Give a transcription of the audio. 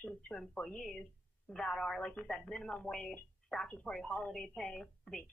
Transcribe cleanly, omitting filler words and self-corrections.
To employees that are, like you said, minimum wage, statutory holiday pay,